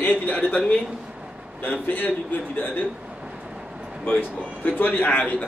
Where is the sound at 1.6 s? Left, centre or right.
Left.